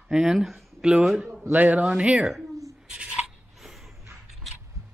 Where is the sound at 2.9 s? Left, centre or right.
Right.